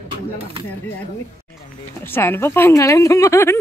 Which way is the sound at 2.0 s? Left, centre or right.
Centre.